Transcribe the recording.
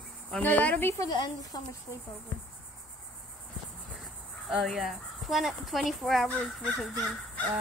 No, that'll be for the end of summer sleepover. Oh, yeah. 24 hours worth of them.